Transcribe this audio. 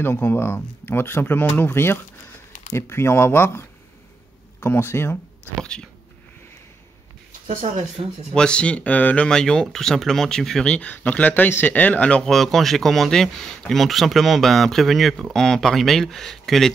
Donc on va tout simplement l'ouvrir et puis on va voir comment c'est, hein. C'est parti. Ça reste, hein, c'est ça. Voici le maillot, tout simplement Team Fury. Donc la taille c'est L. Alors quand j'ai commandé, ils m'ont tout simplement prévenu par email que les